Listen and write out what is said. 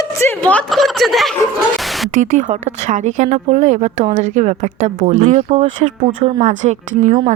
বধ করছে দেখ। দিদি হঠাৎ শাড়ি কেন পরলো, এবার তোমাদেরকে ব্যাপারটা বলি। গৃহপ্রবেশের পুজোর মাঝে একটি নিয়ম।